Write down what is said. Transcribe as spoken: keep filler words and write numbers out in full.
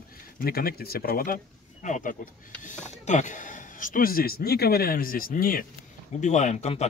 Не коннектить все провода. А вот так вот. Так, что здесь? Не ковыряем здесь, не убиваем контакт.